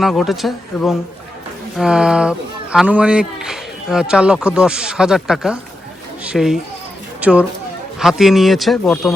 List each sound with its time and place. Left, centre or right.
0.0 s speech: centre